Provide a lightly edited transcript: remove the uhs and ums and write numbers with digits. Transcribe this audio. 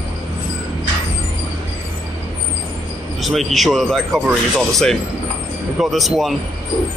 Just making sure that that covering is all the same. We've got this one.